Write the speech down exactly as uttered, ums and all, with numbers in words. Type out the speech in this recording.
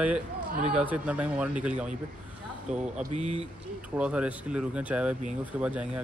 ये मेरे ख्याल से इतना टाइम हमारा निकल गया वहीं पे। तो अभी थोड़ा सा रेस्ट के लिए रुके, चाय वाय पियेंगे, उसके बाद जाएंगे।